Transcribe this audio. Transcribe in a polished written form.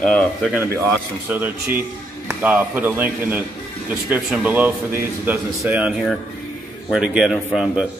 They're going to be awesome. So they're cheap. I'll put a link in the description below for these. It doesn't say on here where to get them from, but